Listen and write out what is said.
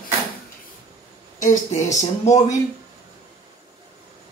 Este es el móvil.